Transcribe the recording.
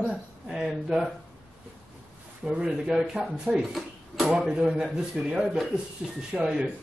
And we're ready to go cut and feed. I won't be doing that in this video, but this is just to show you.